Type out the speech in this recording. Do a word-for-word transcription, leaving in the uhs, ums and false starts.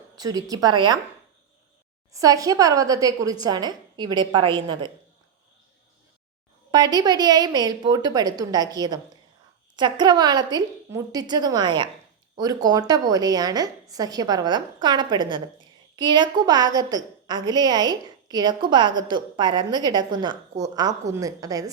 ചുരുക്കി പറയാം. സഹ്യപർവ്വതത്തെക്കുറിച്ചാണ് ഇവിടെ പറയുന്നത്. പടിപടിയായി മേൽപോട്ട് പടുത്തുണ്ടാക്കിയതും ചക്രവാളത്തിൽ മുട്ടിച്ചതുമായ ഒരു കോട്ട പോലെയാണ് സഹ്യപർവ്വതം കാണപ്പെടുന്നത്. കിഴക്കുഭാഗത്ത് അകലെയായി കിഴക്കുഭാഗത്ത് പരന്നു കിടക്കുന്ന ആ കുന്ന്, അതായത്.